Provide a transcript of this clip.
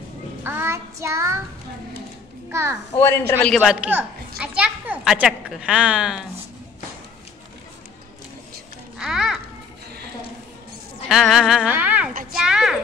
आ चा का। Over interval के बाद की। अचक। अचक, हाँ। आ। हाँ हाँ हाँ हाँ। चा।